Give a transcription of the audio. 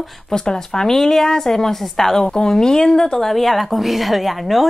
Pues con las familias, hemos estado comiendo todavía la comida de anoche.